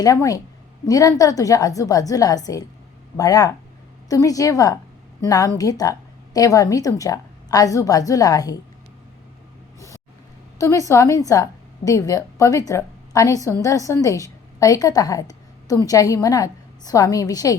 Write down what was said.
केल्यामुळे निरंतर तुझ्या आजूबाजूला असेल. बाळा, तुम्ही जेव्हा नाम घेता तेव्हा मी तुमच्या आजूबाजूला आहे. तुम्ही स्वामींचा दिव्य, पवित्र आणि सुंदर संदेश ऐकत आहात. तुमच्याही मनात स्वामीविषयी.